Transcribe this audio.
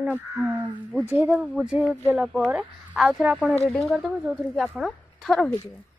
ବୁଝେଇଦେବେ। ବୁଝେଇ ଦେଲା ପରେ ଆଉ ଥରେ ଆପଣ ରିଡ଼ିଂ କରିଦେବେ, ଯେଉଁଥିରେ କି ଆପଣ ଥର ହେଇଯିବେ।